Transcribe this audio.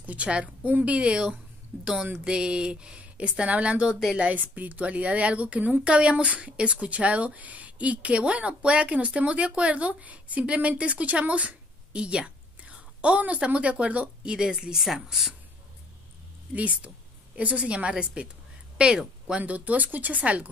Escuchar un video donde están hablando de la espiritualidad, de algo que nunca habíamos escuchado y que, bueno, pueda que no estemos de acuerdo, simplemente escuchamos y ya. O no estamos de acuerdo y deslizamos. Listo. Eso se llama respeto. Pero cuando tú escuchas algo